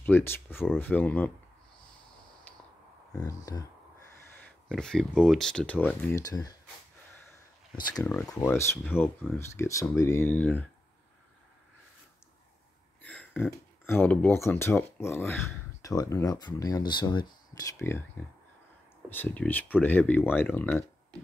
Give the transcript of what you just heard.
Splits before I fill them up. And got a few boards to tighten here too. That's going to require some help. I have to get somebody in to hold a block on top while I tighten it up from the underside. Just be a, I said you just put a heavy weight on that.